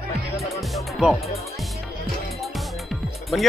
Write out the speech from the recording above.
Bon.